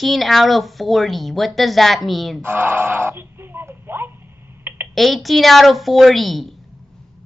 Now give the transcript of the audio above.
Out of 40. What does that mean? 18 out of what? 18 out of 40.